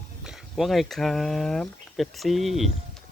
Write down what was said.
ว่าไงครับเป๊ปซี่